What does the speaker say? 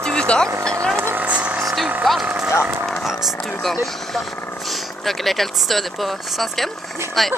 Stugan, eller noe sånt. Stugan. Ja, Stugan. Jeg har ikke lært helt stødig på svensken. Nei.